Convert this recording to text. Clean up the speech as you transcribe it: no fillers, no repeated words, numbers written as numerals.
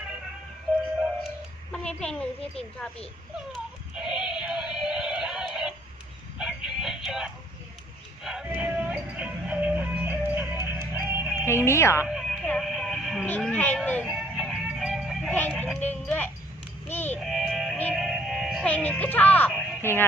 มันมีเพลงหนึ่งที่ติมชอบอีก เพลงนี้เหรอ มีอีกเพลงหนึ่ง เพลงอีกหนึ่งด้วย มี เพลงนี้ก็ชอบ เพลง